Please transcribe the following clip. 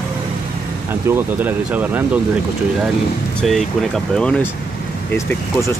Antiguo contrato de la Iglesia Bernal, donde se construirá el CDI Cuna de Campeones. Este coso es